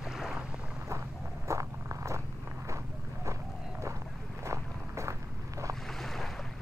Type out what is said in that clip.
(no speech)